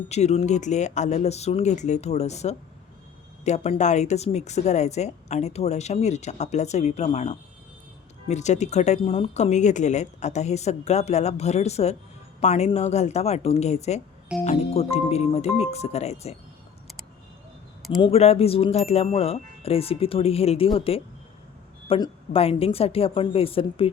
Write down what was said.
चिरून घेतले, आलं लसूण घेतले थोडंसं, ते आपण डाळीतच मिक्स करायचे आणि थोड्याशा मिरच्या आपल्या चवीप्रमाणे. मिरच्या तिखट आहेत म्हणून कमी घेतलेल्या आहेत. आता हे सगळं आपल्याला भरडसर पाणी न घालता वाटून घ्यायचं आहे आणि कोथिंबिरीमध्ये मिक्स करायचं आहे. मूग डाळ भिजवून घातल्यामुळं रेसिपी थोडी हेल्दी होते, पण बाइंडिंगसाठी आपण बेसन पीठ.